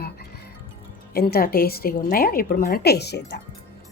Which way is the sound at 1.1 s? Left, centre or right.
Left.